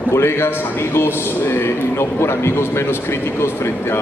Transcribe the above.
Colegas, amigos, y no por amigos menos críticos frente a